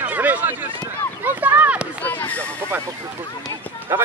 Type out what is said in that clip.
Rozumiesz? No tak! Popatrz, dawaj.